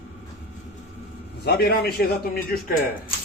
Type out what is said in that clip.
Zabieramy się za tą miedziuszkę.